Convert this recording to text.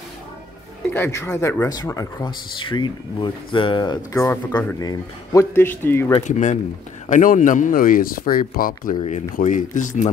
I think I've tried that restaurant across the street with the girl, I forgot her name. What dish do you recommend? I know Nấm Nồi is very popular in Hue. This is